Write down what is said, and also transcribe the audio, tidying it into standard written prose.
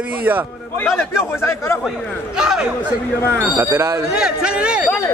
Sevilla. Dale, piojo, esa es, carajo. Lateral.